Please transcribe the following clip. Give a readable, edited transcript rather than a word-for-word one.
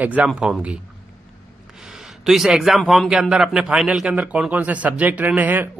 Exam form की। तो इस एग्जाम फॉर्म के अंदर अपने फाइनल के अंदर कौन कौन से सब्जेक्ट रहने हैं।